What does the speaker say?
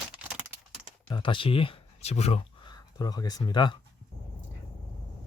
자, 다시 집으로 돌아가겠습니다.